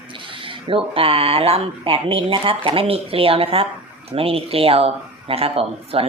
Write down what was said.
ลูกลำ8มิลนะครับ จะไม่มีเกลียวนะครับจะไม่มีเกลียวนะครับผมส่วน